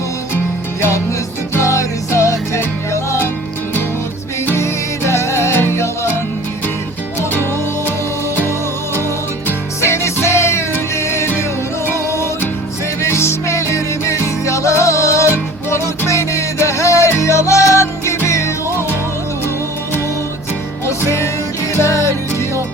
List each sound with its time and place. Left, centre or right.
0.8 s music: left
4.4 s music: left
9.5 s music: left
20.8 s music: left